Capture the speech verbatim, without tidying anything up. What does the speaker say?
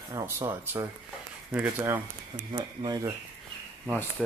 outside. So I'm gonna go down and that made a nice